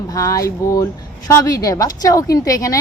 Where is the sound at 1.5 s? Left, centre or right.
Left.